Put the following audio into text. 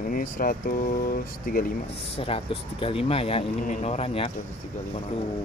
Ini 135. 135 ya, ini minoran ya. 135. Waduh,